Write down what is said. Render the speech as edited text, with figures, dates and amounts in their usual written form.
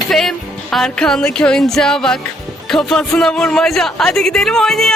Efem, arkandaki oyuncağa bak. Kafasına vurmaca. Hadi gidelim oynayalım.